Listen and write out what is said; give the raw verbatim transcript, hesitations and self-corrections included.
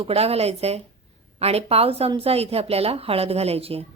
तुकडा घालायचा आहे आणि पाव चमचा इथे आपल्याला हळद घालायची आहे.